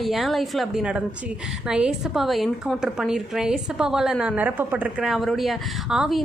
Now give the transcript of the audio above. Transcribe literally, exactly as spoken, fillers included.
என் லைஃப்பில் அப்படி நடந்துச்சு. நான் ஏசப்பாவை என்கவுண்டர் பண்ணியிருக்கிறேன், ஏசப்பாவால் நான் நிரப்பப்பட்டிருக்கிறேன், அவருடைய ஆவி.